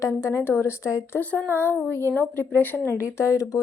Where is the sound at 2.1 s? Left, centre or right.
Left.